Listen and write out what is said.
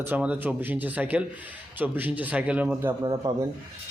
হচ্ছে আমাদের 24 ইঞ্চি সাইকেল। 24 ইঞ্চি সাইকেলের মধ্যে আপনারা পাবেন।